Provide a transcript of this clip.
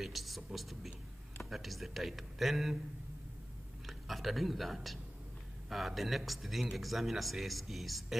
It's supposed to be. That is the title. Then after doing that, the next thing Xaminer says is